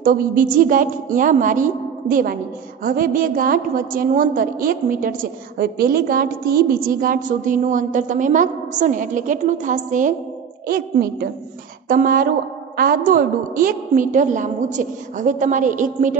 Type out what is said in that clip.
તો બીજી ગાંઠ અહીંયા મારી દેવાની. હવે બે ગાંઠ વચ્ચેનું અંતર 1 મીટર છે. હવે પેલી ગાંઠથી બીજી ગાંઠ સુધીનું અંતર તમે માપશો ને એટલે કેટલું થશે? 1 મીટર. તમારું આ દોરડું 1 મીટર લાંબુ છે. હવે તમારે 1 મીટર.